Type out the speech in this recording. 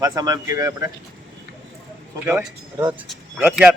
ભાષામાં એમ કહેવાય આપણે, શું કહેવાય? રથ. રથયાત્રા.